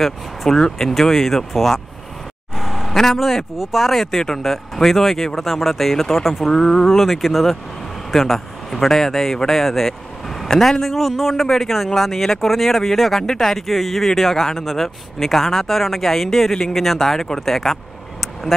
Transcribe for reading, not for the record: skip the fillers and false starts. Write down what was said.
Full enjoy ചെയ്ത് പോവാം. അങ്ങനെ നമ്മൾ പൂപ്പാറ എത്തിയിട്ടുണ്ട്. അപ്പോൾ ഇത് നോക്കിയാൽ ഇവിടുത്തെ നമ്മുടെ തേയിലത്തോട്ടം ഫുള്ള് നിൽക്കുന്നത് ഇത് കണ്ടോ, ഇവിടെ അതെ ഇവിടെ അതെ. എന്തായാലും നിങ്ങൾ ഒന്നുകൊണ്ടും പേടിക്കണം, നിങ്ങൾ ആ നീലക്കുറിഞ്ഞിയുടെ വീഡിയോ കണ്ടിട്ടായിരിക്കും ഈ വീഡിയോ കാണുന്നത്. ഇനി കാണാത്തവരുണ്ടെങ്കിൽ അതിന്റെ ഒരു ലിങ്ക് ഞാൻ താഴെ കൊടുത്തേക്കാം.